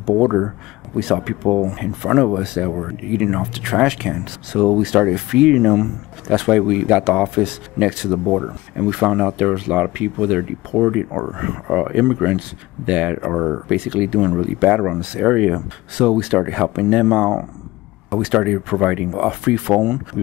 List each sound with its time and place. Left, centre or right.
0.0 s speech: centre
6.9 s speech: right; by 8.5 s centre
8.7 s speech: right
13.3 s speech: centre
13.7 s speech: right